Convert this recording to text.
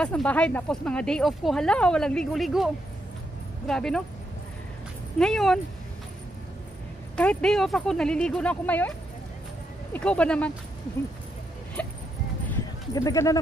Ng bahay, tapos mga day off ko, hala, walang ligo-ligo. Grabe, no? Ngayon, kahit day off ako, naliligo na ako mayo. Ikaw ba naman? Ganda-ganda.